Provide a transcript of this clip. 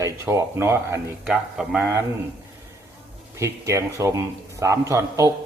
ชอบเนาะอันนี้กะประมาณ พริกแกงส้ม3 ช้อนโต๊ะ